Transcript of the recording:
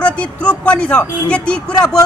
प्रति त्रुप पनि छ। के ती कुरा?